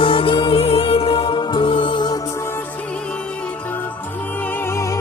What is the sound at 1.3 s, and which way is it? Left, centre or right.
Music, left.